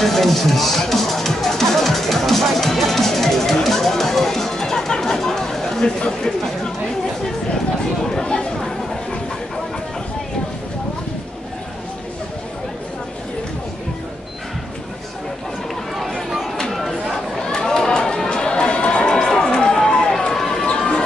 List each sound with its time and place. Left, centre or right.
0.0 s music: centre
5.9 s speech: left
8.1 s chatter: centre
16.9 s chatter: centre
20.2 s run: centre
20.6 s run: left